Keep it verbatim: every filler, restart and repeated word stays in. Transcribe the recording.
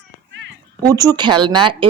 উঁচু খেলনা।